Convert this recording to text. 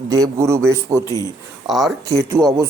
দেবগুরু বৃহস্পতি। আর কেতু।